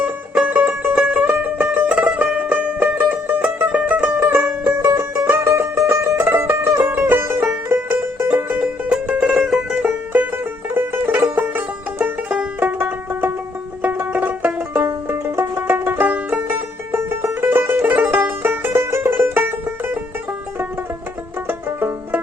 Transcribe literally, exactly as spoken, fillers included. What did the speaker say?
(no speech)